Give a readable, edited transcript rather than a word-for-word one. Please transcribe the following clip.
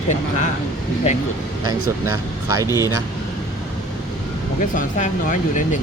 เป็นพระแพงสุด แพงสุดนะ ขายดีนะ ของเกสรสร้างน้อยอยู่ในหนึ่ง